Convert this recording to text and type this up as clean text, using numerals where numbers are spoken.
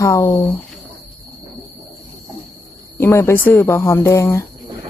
เพรา อีเมยไปซื้อบ่หอมแดงอะ